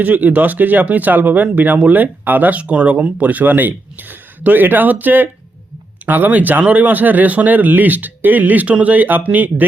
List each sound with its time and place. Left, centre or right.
0.0 s speech: right